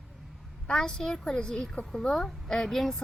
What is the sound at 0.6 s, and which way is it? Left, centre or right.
A woman's voice, centre.